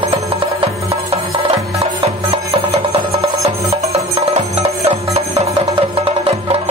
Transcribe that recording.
(no speech)